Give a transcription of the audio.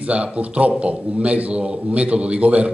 Purtroppo un metodo di governo.